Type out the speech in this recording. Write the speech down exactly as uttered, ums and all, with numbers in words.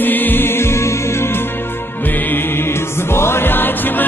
Визволять.